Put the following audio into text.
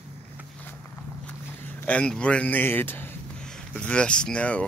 And we need the snow.